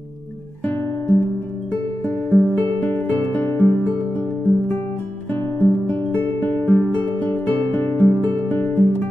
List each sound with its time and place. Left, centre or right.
0.7 s music: left
5.3 s music: left